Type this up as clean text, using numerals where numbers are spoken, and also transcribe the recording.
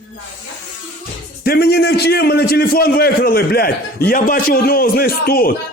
Ти мені не вчив, мене телефон викрали, блядь. І я бачу одного з них тут.